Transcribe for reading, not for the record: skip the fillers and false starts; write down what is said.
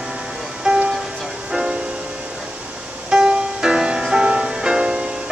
Well, you got the time.